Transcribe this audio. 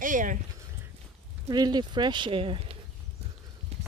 Air. Really fresh air.